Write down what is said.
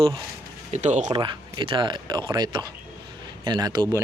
Ito okra. Ito okra ito. Yan, natubo na.